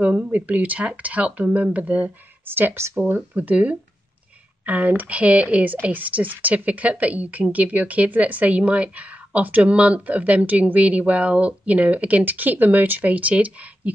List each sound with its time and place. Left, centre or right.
0.0 s speech: centre; by 3.0 s right
3.2 s speech: right